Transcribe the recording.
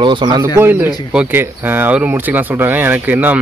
சொன்னேன். அந்த கோயில் ஓகே, அவரும் முடிச்சுக்கலாம் சொல்கிறாங்க. எனக்கு என்ன.